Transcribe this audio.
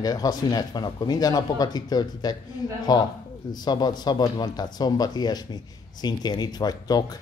Ha szünet van, akkor minden napokat itt töltitek, ha szabad van, tehát szombat, ilyesmi, szintén itt vagytok.